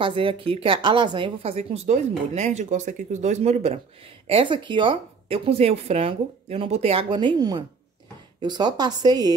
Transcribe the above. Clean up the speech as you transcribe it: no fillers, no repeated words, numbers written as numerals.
Fazer aqui, que a lasanha eu vou fazer com os dois molhos, né? A gente gosta aqui com os dois molhos brancos. Essa aqui, ó, eu cozinhei o frango, eu não botei água nenhuma. Eu só passei.